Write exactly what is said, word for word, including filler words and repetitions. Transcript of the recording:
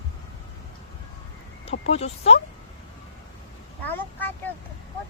덮어줬어? 나뭇가지 덮어.